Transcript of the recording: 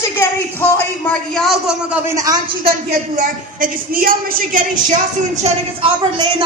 Ag iarraidh todhchaí mar gheall go bhfuil mé ag dul a bheith ina auntie den chéad uair agus níl mise ag iarraidh seasamh ansin agus abair léi.